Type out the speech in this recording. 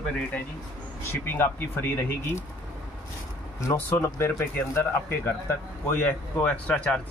Rate है जी, shipping आपकी free रहेगी। 990 रुपये के अंदर आपके घर तक, कोई आपको एक्स्ट्रा चार्ज।